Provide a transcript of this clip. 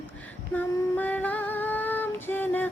നമ്മളാം.